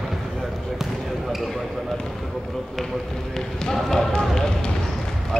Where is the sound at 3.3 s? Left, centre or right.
Centre.